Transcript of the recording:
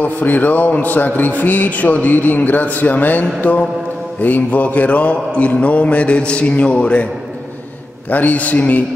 Offrirò un sacrificio di ringraziamento e invocherò il nome del Signore. Carissimi,